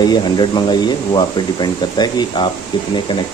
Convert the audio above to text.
100 मंगाइए, वो आप पे डिपेंड करता है कि आप कितने कनेक्टर।